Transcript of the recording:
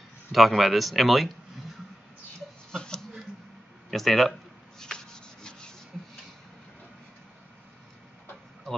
Talking about this. Emily, you gonna stand up? I love